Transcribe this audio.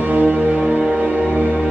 (no speech)